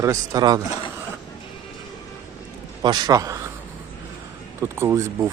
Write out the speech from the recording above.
Ресторан Паша. Тут колись був.